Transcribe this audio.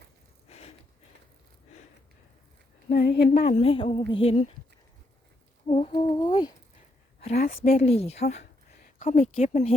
ไหนเห็นบ้านไหมโอ้ไม่เห็น โอ้ย ราสเบอร์รี่เขาไม่เก็บมันแห